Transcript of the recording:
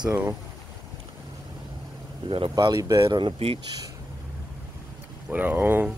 So we got a Bali bed on the beach with our own.